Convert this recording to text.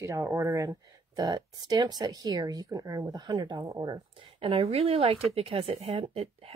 order in. The stamp set here you can earn with a $100 order. And I really liked it because it had